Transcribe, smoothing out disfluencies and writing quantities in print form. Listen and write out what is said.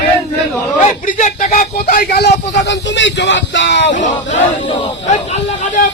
এই ব্রিজের টাকা কোথায় গেল? প্রশাসন, তুমি জবাব দাও। এই কালনাঘাটে।